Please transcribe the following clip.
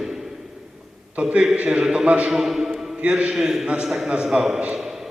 To ty, księże Tomaszu, pierwszy nas tak nazwałeś.